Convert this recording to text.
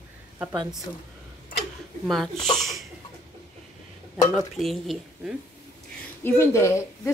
Up until March. They're not playing here. Even this.